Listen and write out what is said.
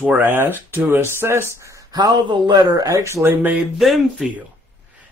Were asked to assess how the letter actually made them feel.